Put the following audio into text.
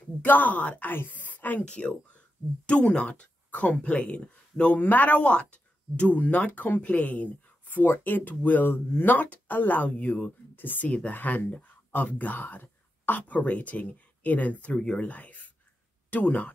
God, I thank you. Do not complain. No matter what, do not complain, for it will not allow you to see the hand of God operating in and through your life. Do not.